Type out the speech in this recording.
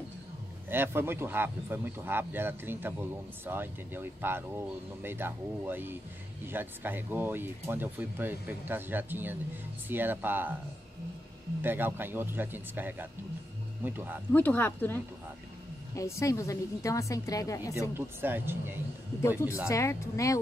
É, foi muito rápido, foi muito rápido, era 30 volumes só, entendeu? E parou no meio da rua e já descarregou. E quando eu fui perguntar se já tinha, se era para pegar o canhoto, já tinha descarregado tudo. Muito rápido. Muito rápido, né? Muito rápido. É isso aí, meus amigos. Então essa entrega... E deu tudo certinho ainda. E deu tudo certo, né?